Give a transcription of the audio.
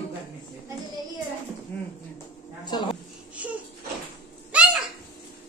चलो।